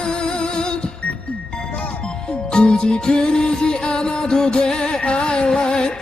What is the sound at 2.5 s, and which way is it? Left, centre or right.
Music, left.